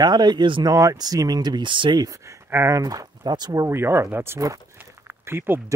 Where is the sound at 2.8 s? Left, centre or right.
Right.